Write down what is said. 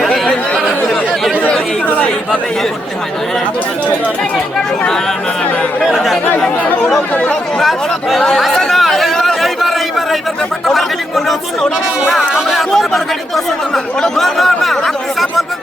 এইগুলো এইভাবে ইয়ে করতে হয় না। আচ্ছা না, এইবার এইবার এইবার এইবার ব্যাপারটা মার্কেটিং মনে হচ্ছে না, আমরা এতটা মার্কেটিং পছন্দ না। না না না, আপনি যা বলবেন।